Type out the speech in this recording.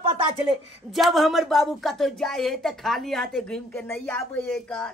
पता चले जब हमर बाबू कतौ जाए है त खाली हाथे घूम के नहीं आबे है।